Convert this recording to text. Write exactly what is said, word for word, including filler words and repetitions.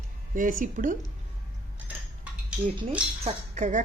వేసి ఇప్పుడు వీటిని చక్కగా.